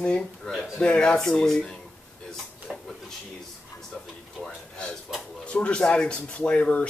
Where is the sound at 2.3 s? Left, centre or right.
Centre.